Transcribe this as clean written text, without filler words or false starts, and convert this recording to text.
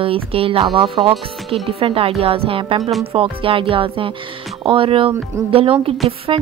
इसके अलावा फ्रॉक्स के डिफरेंट आइडियाज़ हैं, पेम्पलम फ्रॉक्स के आइडियाज़ हैं और गलों की डिफरेंट।